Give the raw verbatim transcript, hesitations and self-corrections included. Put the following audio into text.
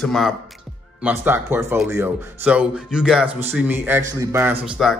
To my my stock portfolio. So you guys will see me actually buying some stock.